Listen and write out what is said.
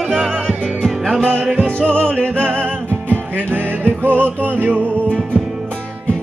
La amarga soledad que me dejó tu adiós.